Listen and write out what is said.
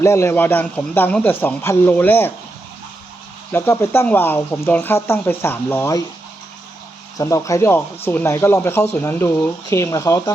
แรกเลยวาล์วดังผมดังตั้งแต่ 2,000 โลแรก แล้วก็ไปตั้งวาล์วผมโดนค่าตั้งไป 300สำหรับใครที่ออกศูนย์ไหนก็ลองไปเข้าศูนย์นั้นดูเคลมกับเขาตั้ง